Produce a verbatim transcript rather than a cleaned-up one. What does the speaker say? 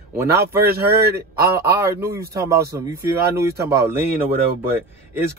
When I first heard it, I, I already knew he was talking about some, you feel me? I knew he was talking about lean or whatever, but it's